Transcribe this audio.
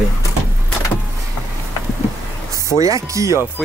Foi aqui, ó. Foi